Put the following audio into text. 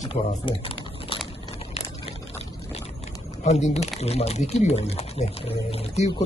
いきますね。パンディング、まあ、できるようにね、っていうこ